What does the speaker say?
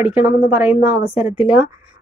പഠിക്കണമെന്ന് പറയുന്ന അവസരത്തിൽ.